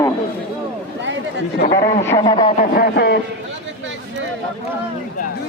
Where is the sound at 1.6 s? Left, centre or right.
Left.